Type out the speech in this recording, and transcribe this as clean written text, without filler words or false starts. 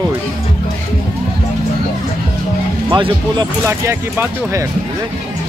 Hoje. Mas o pula-pula aqui é que bate o recorde, né?